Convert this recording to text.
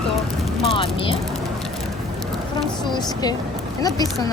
Мамі французьке. І написано.